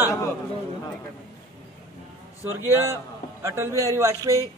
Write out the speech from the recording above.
स्वर्गीय अटल बिहारी वाजपेयी.